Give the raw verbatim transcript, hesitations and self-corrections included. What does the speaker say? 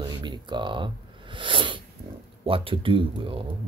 의미니까 what to do고요.